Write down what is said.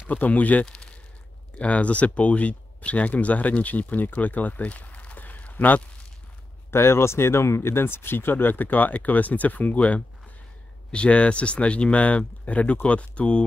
Potom může zase použít při nějakém zahradničení po několika letech. No a to je vlastně jenom jeden z příkladů, jak taková ekovesnice funguje, že se snažíme redukovat tu